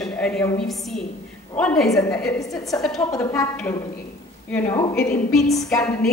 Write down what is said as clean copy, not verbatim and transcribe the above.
Earlier, we've seen Rwanda is at the top of the pack globally. You know, it beats Scandinavia.